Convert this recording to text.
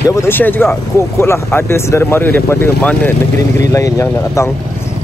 Jangan lupa untuk share juga. Kot-kot lah ada saudara mara daripada mana negeri-negeri lain yang nak datang.